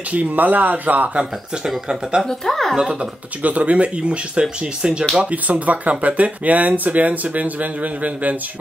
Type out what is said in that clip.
Czyli malarza. Krampet. Chcesz tego krampeta? No tak. No to dobra, to ci go zrobimy i musisz sobie przynieść sędziego. I to są dwa krampety, więc.